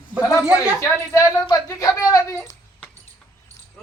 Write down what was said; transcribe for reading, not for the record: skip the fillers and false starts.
અલા, પૈસા લીધા એટલે બધી ખબર હતી.